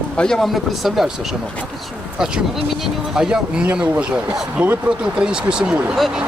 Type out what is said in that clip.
А я вам не представлявся, шановний. А почему? А чому? Вы меня не уважаете. А я не уважаю. Бо ви проти української символіки.